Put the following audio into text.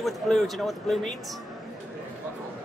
With the blue, do you know what the blue means?